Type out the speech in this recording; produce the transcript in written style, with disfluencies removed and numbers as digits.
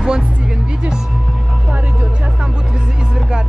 Вон Стивен, видишь? Пар идет. Сейчас там будет извергаться.